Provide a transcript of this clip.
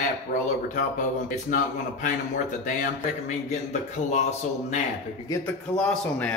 Roll over top of them. It's not going to paint them worth a damn. I recommend getting the Colossal Nap. If you get the Colossal Nap,